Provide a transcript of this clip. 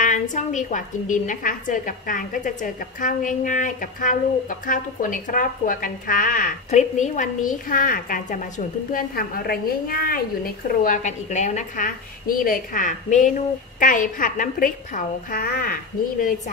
การช่องดีกว่ากินดินนะคะ เจอกับการก็จะเจอกับข้าวง่ายๆ กับข้าวลูกกับข้าวทุกคนในครอบครัวกันค่ะ คลิปนี้วันนี้ค่ะ การจะมาชวนเพื่อนๆทำอะไรง่าย ๆ อยู่ในครัวกันอีกแล้วนะคะ นี่เลยค่ะ เมนูไก่ผัดน้ำพริกเผาค่ะ นี่เลยจ้ะ